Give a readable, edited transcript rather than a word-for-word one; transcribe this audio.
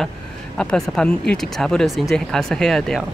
아파서 밤 일찍 자버려서 이제 가서 해야 돼요.